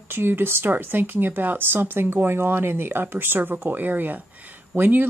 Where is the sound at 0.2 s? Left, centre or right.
Right.